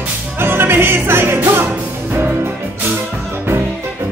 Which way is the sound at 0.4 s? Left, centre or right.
Right.